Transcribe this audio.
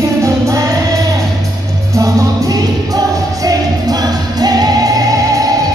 In the land. Come on, people, take my hand.